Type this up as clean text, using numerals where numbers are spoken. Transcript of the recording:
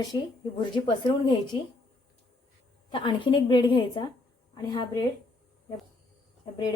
अशी ही भुर्जी पसरवून घ्यायची. तर आणखीन एक ब्रेड घ्यायचा आणि हा ब्रेड या ब्रेड.